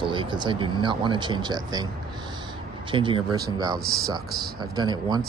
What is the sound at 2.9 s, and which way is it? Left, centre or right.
Speech, centre.